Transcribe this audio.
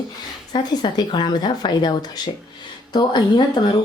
સાથે સાથે ઘણા બધા ફાયદાઓ થશે. તો અહીંયા તમારું.